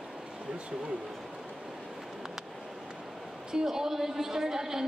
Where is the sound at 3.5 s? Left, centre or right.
Centre.